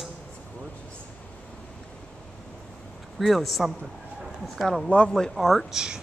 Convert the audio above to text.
It's gorgeous. Really something. It's got a lovely arch.